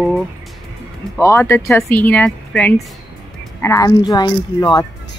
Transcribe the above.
बहुत अच्छा सीन है friends, and I am enjoying lot.